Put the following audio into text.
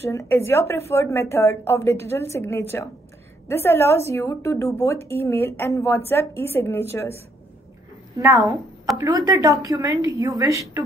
Is your preferred method of digital signature. This allows you to do both email and WhatsApp eSignatures. Now, upload the document you wish to